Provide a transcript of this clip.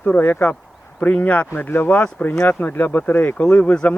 Яка прийнятна для вас, прийнятна для батареї. Коли ви